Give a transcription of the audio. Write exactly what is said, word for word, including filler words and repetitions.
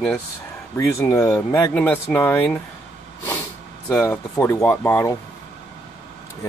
We're using the Magnum S nine. It's uh, the forty watt model.